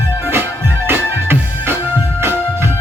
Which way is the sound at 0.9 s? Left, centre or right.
Right.